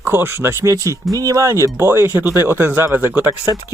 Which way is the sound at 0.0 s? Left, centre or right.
Right.